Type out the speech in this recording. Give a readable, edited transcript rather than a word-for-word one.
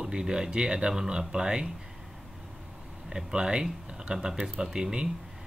Di DOAJ ada menu apply. Apply akan tampil seperti ini.